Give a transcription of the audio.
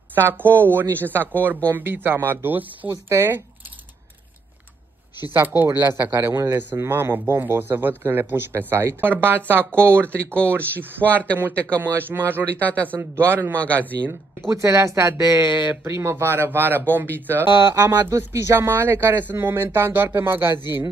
Sacouri, niște sacouri bombiță am adus, fuste și sacourile astea care unele sunt mamă, bombă, o să văd când le pun și pe site. Bărbați, sacouri, tricouri și foarte multe cămăși, majoritatea sunt doar în magazin. Cuțele astea de primăvară, vară, bombiță. Am adus pijamale care sunt momentan doar pe magazin.